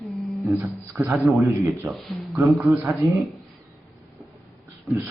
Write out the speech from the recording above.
그 사진을 올려주겠죠. 그럼 그 사진이